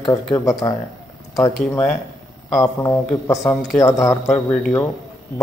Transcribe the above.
करके बताएं, ताकि मैं आप लोगों की पसंद के आधार पर वीडियो।